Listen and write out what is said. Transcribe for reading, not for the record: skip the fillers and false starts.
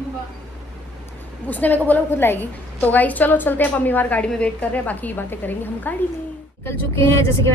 उसने मेरे को बोला वो खुद लाएगी। तो गाइस चलो चलते हैं, मम्मी बाहर गाड़ी में वेट कर रहे हैं, बाकी बातें करेंगे हम गाड़ी में। निकल चुके हैं, जैसे कि।